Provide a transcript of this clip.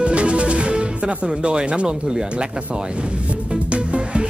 สนับสนุนโดยน้ำนมถั่วเหลืองแลคตาซอย